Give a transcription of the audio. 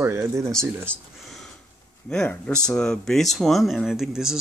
Sorry, I didn't see this. There's a base one, and I think this is